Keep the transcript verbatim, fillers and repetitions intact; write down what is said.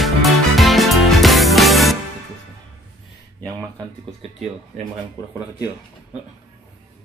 Tikus yang makan tikus kecil, yang makan kura-kura kecil.